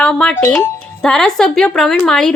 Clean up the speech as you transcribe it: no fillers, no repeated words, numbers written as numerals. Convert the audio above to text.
માટે ધારાસભ્ય પ્રવીણ માળી.